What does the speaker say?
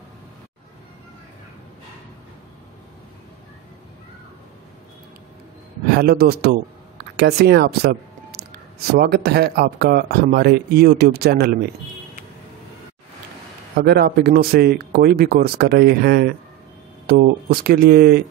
Hello दोस्तों, कैसे हैं आप सब। स्वागत है आपका हमारे यूट्यूब चैनल में। अगर आप इग्नू से कोई भी कोर्स कर रहे हैं तो उसके लिए।